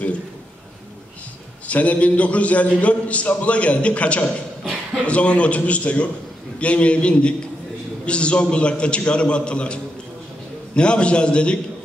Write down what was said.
Sene 1954 İstanbul'a geldik kaçak. O zaman otobüs de yok. Gemiye bindik. Bizi Zonguldak'ta çıkarıp attılar. Ne yapacağız dedik.